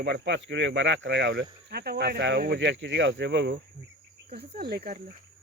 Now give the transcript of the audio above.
बार 5 kilo, एक बार 11 गावलं. आता उद्या किती गावतंय बघू. कसं चाललंय कारलं?